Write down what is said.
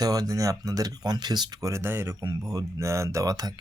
যিনি আপনাদেরকে কনফিউজড করে দেয়, এরকম ভোট দেওয়া থাকে।